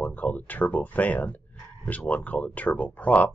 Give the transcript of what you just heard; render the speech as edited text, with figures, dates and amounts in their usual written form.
One called a turbofan. There's one called a turboprop.